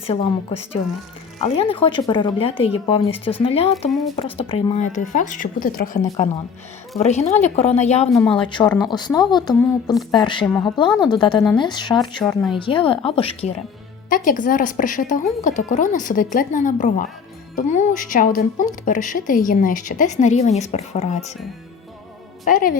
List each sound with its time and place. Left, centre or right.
0.1 s speech: centre
3.8 s a woman's voice: centre
4.1 s speech: centre
12.2 s a woman's voice: centre
12.5 s speech: centre
22.4 s speech: left